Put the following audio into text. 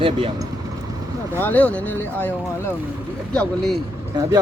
ထည့်ပေးရမလဲ။ ဒါလေးကိုနည်းနည်းလေးအာရုံဟာလောက်နေဒီအပြောက်ကလေး အဲအပြော